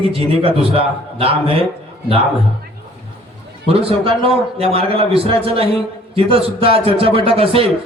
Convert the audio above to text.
जीने का दूसरा नाम है, नाम है. म्हणून सेवकांनो, या मार्गाला विसरायचं नाही. जिथं सुद्धा चर्चा बैठक असेल.